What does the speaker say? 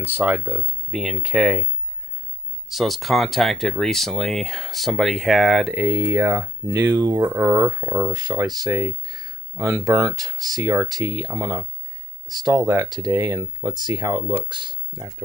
Inside the BNK. So I was contacted recently. Somebody had a newer, or shall I say, unburnt CRT. I'm gonna install that today and let's see how it looks after.